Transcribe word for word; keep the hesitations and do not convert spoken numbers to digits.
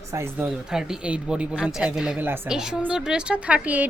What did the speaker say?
Size দেওয়া যাবে thirty eight body পর্যন্ত আচ্ছা, অ্যাভেলেবেল আছে। এই সুন্দর ড্রেসটা থার্টি এইট।